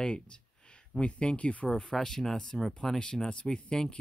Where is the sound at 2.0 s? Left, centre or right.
Centre.